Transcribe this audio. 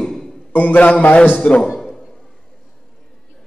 Un gran maestro.